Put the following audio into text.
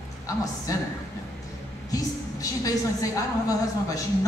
I'm a sinner. She's basically saying, I don't have a husband, but she